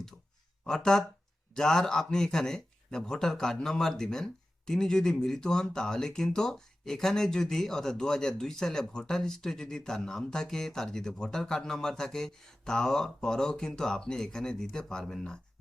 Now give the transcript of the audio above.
অর্থাৎ যার আপনি এখানে voter card number দিবেন, তিনি যদি মৃত হন তাহলে কিন্তু এখানে যদি অর্থাৎ 2002 সালে ভোটার লিস্টে যদি তার নাম থাকে, তার যদি voter card number থাকে, তারপরেও কিন্তু আপনি এখানে দিতে পারবেন না।